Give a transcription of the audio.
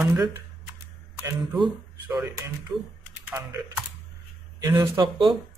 100 into 100, यानी दोस्तों आपको।